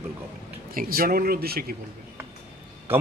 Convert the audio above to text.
Government. জনগণের উদ্দেশ্যে কি বলবেন?